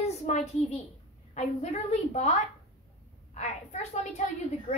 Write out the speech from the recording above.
This is my TV. I literally bought. Alright, first let me tell you the grade.